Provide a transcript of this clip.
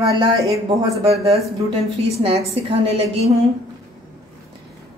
वाला एक बहुत ज़बरदस्त gluten free snacks सिखाने लगी हूँ।